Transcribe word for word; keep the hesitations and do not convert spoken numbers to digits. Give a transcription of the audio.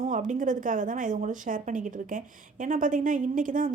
அப்படிங்கிறதுக்காக தான் நான் இதை உங்களுக்கு ஷேர் பண்ணிக்கிட்டு இருக்கேன். ஏன்னா பார்த்தீங்கன்னா இன்றைக்கி தான்.